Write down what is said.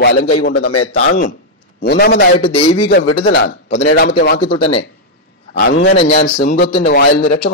വലം കൈ കൊണ്ട് നമ്മെ താങ്ങും. മൂന്നാമതായിട്ട് ദൈവിക വിടുതലാണ്. 17-ാമത്തെ വാക്യത്തിൽ തന്നെ, അങ്ങനെ ഞാൻ സിംഹത്തിന്റെ വായിൽ നിന്ന് രക്ഷ.